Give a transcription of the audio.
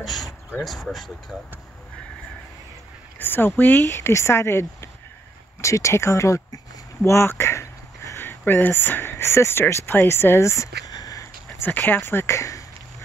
Grass freshly cut. So we decided to take a little walk where this sister's place is. It's a Catholic.